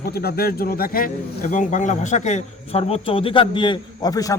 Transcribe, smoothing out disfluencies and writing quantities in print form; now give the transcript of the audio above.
প্রতিটা দেশ যেন দেখে এবং বাংলা ভাষাকে সর্বোচ্চ অধিকার দিয়ে অফিস।